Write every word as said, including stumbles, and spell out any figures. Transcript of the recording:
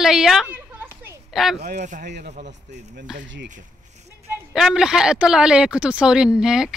عليا. أيوه، تحية لفلسطين من بلجيكا. اعملوا حق، طلعوا علي، كنتوا مصورين هيك.